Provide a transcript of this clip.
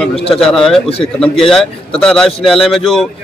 भ्रष्टाचार है उसे खत्म किया जाए तथा राजस्व न्यायालय में जो